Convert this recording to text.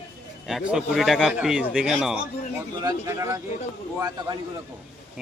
120 টাকা পিস, দেখে নাও।